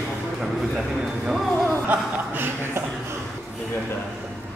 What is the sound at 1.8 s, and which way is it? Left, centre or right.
Speech, right.